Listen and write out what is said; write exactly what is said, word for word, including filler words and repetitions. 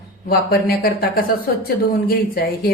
वापरण्याकरता कसा स्वच्छ धुवून घ्यायचा आहे हे.